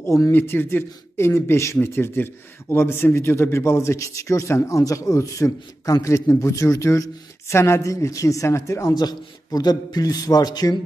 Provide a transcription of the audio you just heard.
10 metrdir, eni 5 metrdir. Ola bilsin videoda bir balaca kiçik görsən, ancaq ölçüsü konkretni bu cürdür. Sənədi ilkin sənəddir, ancaq burada plus var ki,